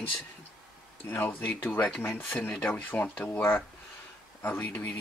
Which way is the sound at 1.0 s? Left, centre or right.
Left.